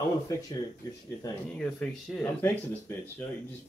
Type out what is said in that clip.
I want to fix your thing. You ain't gonna fix shit. I'm fixing this bitch. You just.